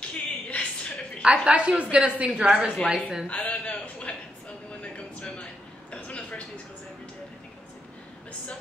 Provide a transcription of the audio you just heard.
Yes, I thought she was gonna sing Driver's License. I don't know what. That's the only one that comes to my mind. That was one of the first musicals I ever did. I think it was like a summer.